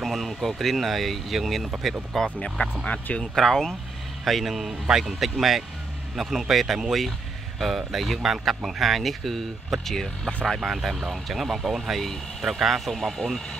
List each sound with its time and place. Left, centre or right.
0.0 s speech: centre
2.8 s speech: left
3.3 s speech: centre